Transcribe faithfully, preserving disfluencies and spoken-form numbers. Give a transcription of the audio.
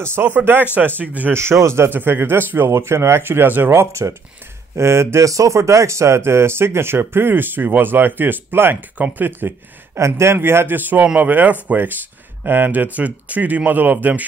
The sulfur dioxide signature shows that the Fagradalsfjall volcano actually has erupted. Uh, the sulfur dioxide uh, signature previously was like this, blank completely. And then we had this swarm of earthquakes, and the three D model of them.